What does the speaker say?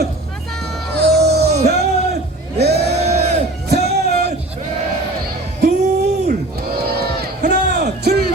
넷, 셋, 둘, 하나, 출발!